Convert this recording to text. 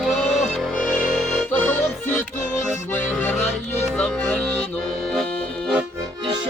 То хлопці тут виграють за Україну. І що